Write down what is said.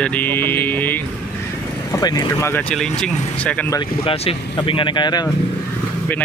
Jadi apa ini, dermaga Cilincing. Saya akan balik ke Bekasi, tapi nggak naik KRL, tapi naik.